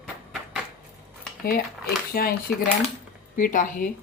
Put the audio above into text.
हे 180 ग्रॅम पीठ आहे.